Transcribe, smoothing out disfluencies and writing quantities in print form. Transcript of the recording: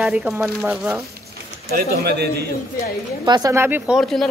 का मन मर रहा। अरे तो हमें दे दी पसंद। अभी फॉर्च्यूनर।